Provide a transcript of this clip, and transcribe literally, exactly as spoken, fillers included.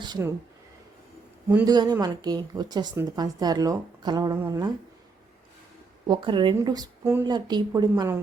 ముందుగానే మనకి వచ్చేస్తుంది పంచదారలో కలవడం వలన. ఒక రెండు స్పూన్ల టీ పొడి మనం.